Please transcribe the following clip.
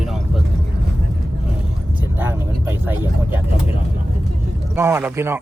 พี่น้องเบิ่ง เส้นทางนี่มันไปใส่อย่างหัวจักเนาะพี่น้องเนาะ มาฮอดแล้วพี่น้อง